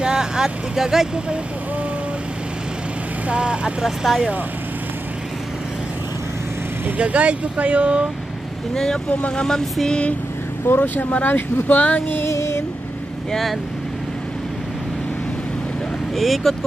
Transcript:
At igaguide ko kayo doon sa atras tayo. Igaguide ko kayo. Tingnan niyo po mga mamsi. Puro siya maraming buhangin. Yan. Ito. Iikot ko.